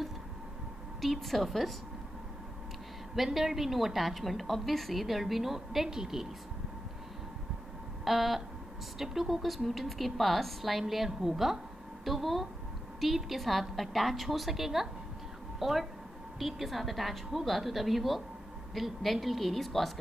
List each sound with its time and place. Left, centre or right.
1.0 s a woman's voice: centre
3.2 s a woman's voice: centre
8.0 s a sound: centre
8.9 s a woman's voice: centre